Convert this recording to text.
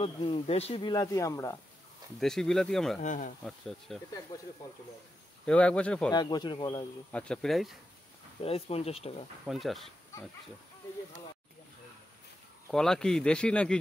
দেশি বিলাতি আমরা। দেশি বিলাতি আমরা? হ্যাঁ হ্যাঁ। আচ্ছা আচ্ছা। এও এক বছরের ফল? এক বছরের ফল আসবে। আচ্ছা, প্রাইস? প্রাইস 50 টাকা। 50। আচ্ছা, কলা কি দেশি নাকি?